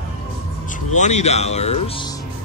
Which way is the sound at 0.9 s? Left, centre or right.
Left.